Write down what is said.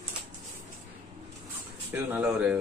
இது நல்ல ஒரு